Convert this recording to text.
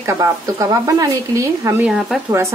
कबाब। तो कबाब बनाने के लिए हम यहाँ पर थोड़ा सा